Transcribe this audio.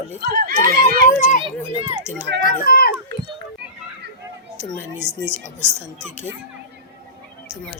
তোমাদের কেউ যেন অবহেলা করতে না পারে। তোমরা নিজ নিজ অবস্থান থেকে তোমার।